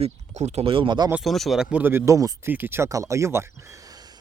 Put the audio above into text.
Bir kurt olayı olmadı ama sonuç olarak burada bir domuz, tilki, çakal, ayı var.